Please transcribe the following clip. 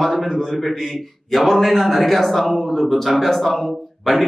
మీద వదిలిపెట్టి ఎవరినైనా నరికేస్తాము, చంపేస్తాము, బండి.